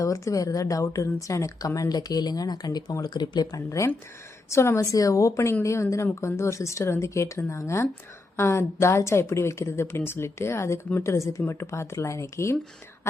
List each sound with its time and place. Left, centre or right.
0.0 s speech: left